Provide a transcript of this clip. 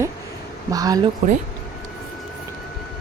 ভালো করে।